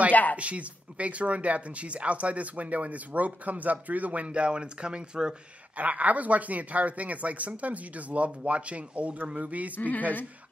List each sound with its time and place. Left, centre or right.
0.1 s speech: left
0.4 s speech: right
5.8 s speech: right
9.8 s speech: left